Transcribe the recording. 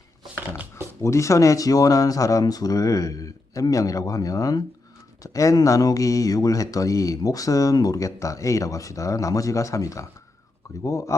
자, 오디션에 지원한 사람 수를 n명이라고 하면 n 나누기 6을 했더니 몫은 모르겠다. A라고 합시다. 나머지가 3이다. 그리고